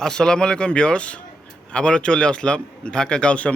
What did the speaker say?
আসসালামু আলাইকুম ভিউয়ার্স, আবারও চলে আসলাম ঢাকা গাউসিয়া।